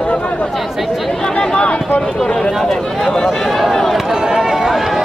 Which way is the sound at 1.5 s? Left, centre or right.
Left.